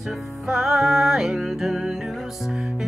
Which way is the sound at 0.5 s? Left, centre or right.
Centre.